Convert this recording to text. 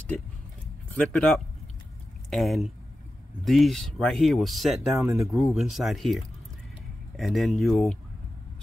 Flip it up, and these right here will set down in the groove inside here, and then you'll